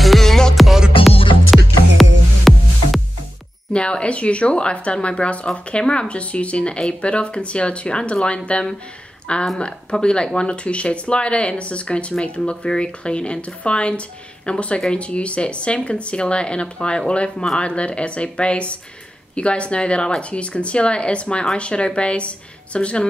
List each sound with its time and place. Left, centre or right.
0.0 s music: centre
1.0 s music: centre
3.7 s speech: left